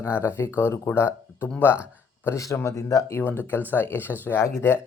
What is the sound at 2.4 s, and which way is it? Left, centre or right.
Speech, left.